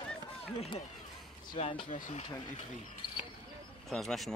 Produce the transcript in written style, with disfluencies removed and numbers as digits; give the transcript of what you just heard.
Transmission 23. Transmission.